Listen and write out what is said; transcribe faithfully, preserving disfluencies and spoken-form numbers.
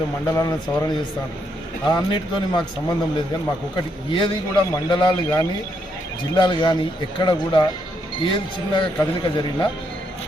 మండలాలను సవరణ చేస్తాను. ఆ అన్నిటితోని మాకు సంబంధం లేదు. కానీ మాకు ఒకటి, ఏది కూడా మండలాలు కానీ జిల్లాలు కానీ ఎక్కడ కూడా ఏది చిన్నగా కదలిక జరిగినా.